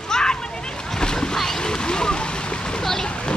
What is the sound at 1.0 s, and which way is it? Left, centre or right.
Splash, centre.